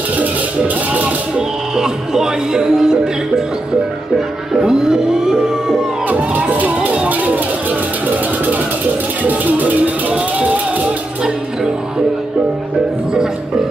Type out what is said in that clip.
Apa Bayu Teja?